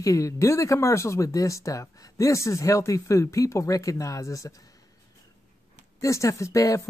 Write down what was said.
You can do the commercials with this stuff. This is healthy food. People recognize this. This stuff is bad for